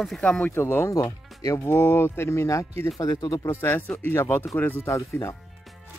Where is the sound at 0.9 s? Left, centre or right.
Left.